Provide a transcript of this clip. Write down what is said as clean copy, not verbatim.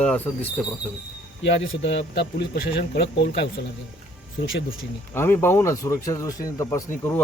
असं दिसतंय प्राथमिक. याआधी सुद्धा आता पोलीस प्रशासन कडक पाऊल काय उचलणार आहे सुरक्षित दृष्टीने? आम्ही पाहू ना, सुरक्षा दृष्टीने तपासणी करू.